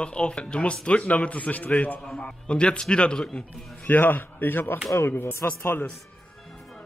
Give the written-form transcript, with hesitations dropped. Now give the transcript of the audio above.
Auf. Du musst drücken, damit es sich dreht. Und jetzt wieder drücken. Ja, ich habe 8 Euro gewonnen. Das ist was Tolles.